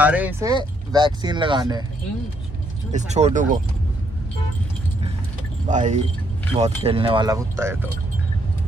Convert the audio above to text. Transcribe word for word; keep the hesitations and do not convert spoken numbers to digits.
अरे इसे वैक्सीन लगाने इस छोटू को। भाई बहुत खेलने वाला कुत्ता है तो।